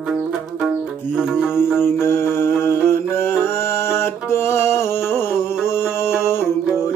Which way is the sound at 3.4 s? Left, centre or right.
Left.